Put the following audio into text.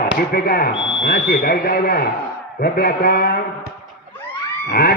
Dipegang masih dari Dawa ke belakang.